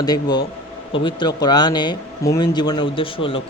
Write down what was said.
দেখব পবিত্র কোরআনে মুমিন জীবনের উদ্দেশ্য ও লক্ষ্য।